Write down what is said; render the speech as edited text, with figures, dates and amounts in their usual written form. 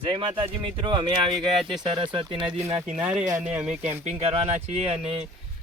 જય માતાજી મિત્રો, અમે આવી ગયા છે સરસ્વતી નદીના કિનારે અને અમે કેમ્પિંગ કરવાના છીએ અને.